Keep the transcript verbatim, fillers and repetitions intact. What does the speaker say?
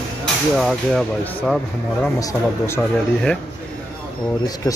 ये आ गया भाई साहब हमारा मसाला डोसा रेडी है। और इसके।